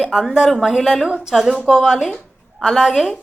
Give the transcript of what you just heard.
అందరూ మహిళలు చదువుకోవాలి. అలాగే.